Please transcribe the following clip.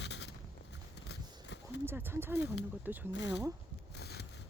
혼자 천천히 걷는 것도 좋네요.